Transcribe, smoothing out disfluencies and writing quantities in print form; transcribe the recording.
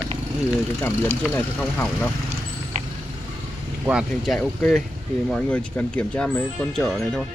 Thì cái cảm biến trên này thì không hỏng đâu. Quạt thì chạy ok, thì mọi người chỉ cần kiểm tra mấy con trở này thôi.